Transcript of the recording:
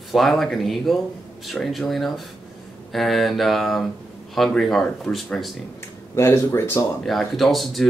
Fly Like an Eagle, strangely enough, and Hungry Heart, Bruce Springsteen. That is a great song. Yeah, I could also do.